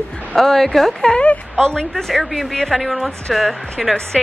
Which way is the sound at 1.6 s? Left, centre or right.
Centre.